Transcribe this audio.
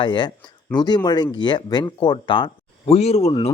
நுதி மழுங்கிய வெண்கோட்டான் உயிர் உண்ணும்.